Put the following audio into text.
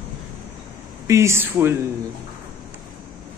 Peaceful.